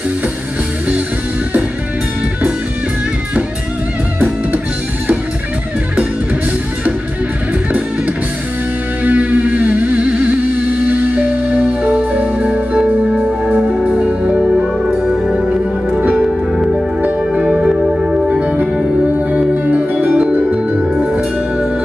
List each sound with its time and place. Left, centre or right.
9.0 s music: right
15.0 s music: centre
16.0 s music: right
17.6 s music: centre
18.3 s music: right